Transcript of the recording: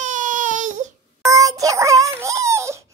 Oh, too heavy.